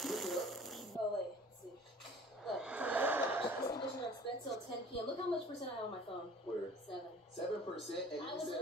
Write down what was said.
Look it up. Oh, wait. Let's see. Look, tornado watch. These conditions are expected till 10 p.m. Look how much percent I have on my phone. Where? 7. 7% and I was.